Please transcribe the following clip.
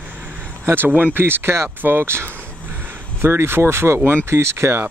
That's a one-piece cap, folks. 34-foot one-piece cap.